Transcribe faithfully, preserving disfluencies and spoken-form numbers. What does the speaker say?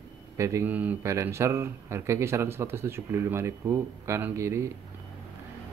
Bearing balancer harga kisaran seratus tujuh puluh lima ribu kanan kiri.